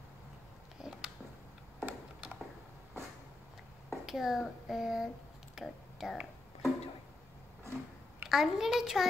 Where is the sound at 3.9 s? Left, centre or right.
Centre.